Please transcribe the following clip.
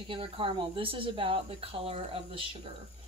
Particular caramel. This is about the color of the sugar.